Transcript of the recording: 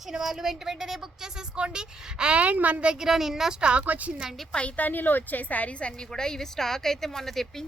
వాళ్ళు వెంట వెంటనే బుక్ చేసేసుకోండి. అండ్ మన దగ్గర నిన్న స్టాక్ వచ్చిందండి, పైతానీలో వచ్చాయి శారీస్ అన్నీ కూడా. ఇవి స్టాక్ అయితే మొన్న తెప్పించాను.